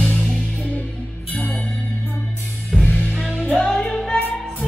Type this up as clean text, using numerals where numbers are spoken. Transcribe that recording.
I know you best.